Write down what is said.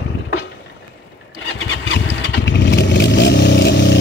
(no speech)